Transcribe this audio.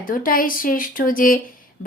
এতটাই শ্রেষ্ঠ যে।